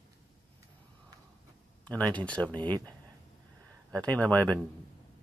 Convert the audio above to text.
In 1978. I think that might have been.